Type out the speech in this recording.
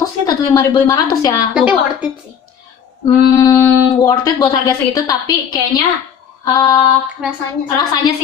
Ya atau 5.500 ya. Tapi worth it sih. Worth it buat harga segitu, tapi kayaknya rasanya sih.